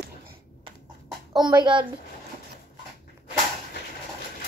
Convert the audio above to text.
Oh my god.